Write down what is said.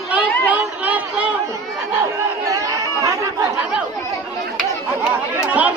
Last round, last round.